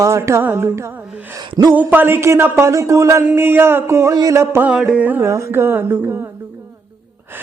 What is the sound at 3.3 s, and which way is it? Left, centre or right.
Speech, right.